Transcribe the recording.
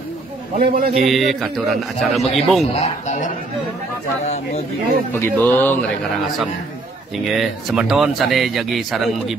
Niki katuran acara megibung. Megibung ring Karangasem. Inggih, semeton sané jagi sareng megibung.